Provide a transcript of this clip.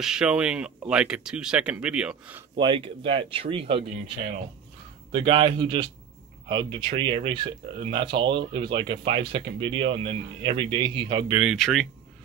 Showing like a 2-second video, like that tree hugging channel. The guy who just hugged a tree every, and that's all. It was like a 5-second video, and then every day he hugged a new tree.